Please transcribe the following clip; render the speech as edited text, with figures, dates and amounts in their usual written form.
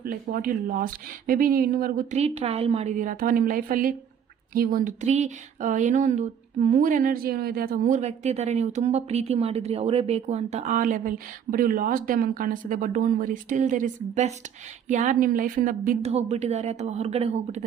Like what you lost. Maybe ನೀವು ಇನ್ನೂವರೆಗೂ 3 trial ಮಾಡಿದ್ದೀರಾ, ಅಥವಾ ನಿಮ್ಮ ಲೈಫಲ್ಲಿ ಈ ಒಂದು 3 ಏನೋ ಒಂದು 3 ಎನರ್ಜಿ ಏನೋ ಇದೆ, ಅಥವಾ 3 ವ್ಯಕ್ತಿ ಇದ್ದಾರೆ, ನೀವು ತುಂಬ ಪ್ರೀತಿ ಮಾಡಿದ್ರಿ, ಅವರೇ ಬೇಕು ಅಂತ ಆ level, but you lost them ಅಂತ ಕಾಣಿಸ್ತದೆ. But don't worry, still there is best. ಯಾರು ನಿಮ್ಮ ಲೈಫಿಂದ ಬಿದ್ದು ಹೋಗ್ಬಿಟ್ಟಿದ್ದಾರೆ ಅಥವಾ ಹೊರಗಡೆ ಹೋಗ್ಬಿಟ್ಟಿದ್ದಾರೆ.